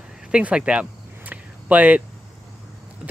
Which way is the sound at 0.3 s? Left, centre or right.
Right.